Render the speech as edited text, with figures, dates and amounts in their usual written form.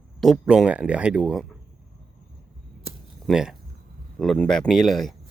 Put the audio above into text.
ตุ๊บลงอ่ะเดี๋ยวให้ดูครับ เนี่ย หล่นแบบนี้เลย